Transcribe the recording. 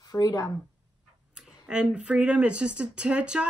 Freedom. And freedom, it's just a touch.